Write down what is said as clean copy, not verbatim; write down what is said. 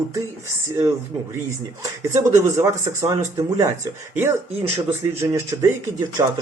Кути всі, ну, різні. І це буде визивати сексуальну стимуляцію. Є інше дослідження, що деякі дівчата.